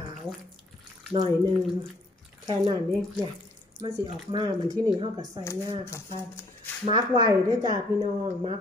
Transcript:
าวหน่อยหนึ่ง แค่นั้นเองเนี่ย มันสิออกมา บัดทีนี้เฮาก็ใส่งาเข้าไป หมักไว้เด้อจ้าพี่น้อง หมัก